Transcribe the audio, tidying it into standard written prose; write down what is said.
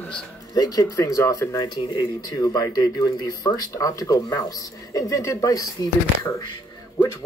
They kicked things off in 1982 by debuting the first optical mouse, invented by Stephen Kirsch, which